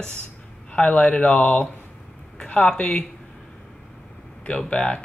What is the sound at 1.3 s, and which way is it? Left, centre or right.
Speech, left.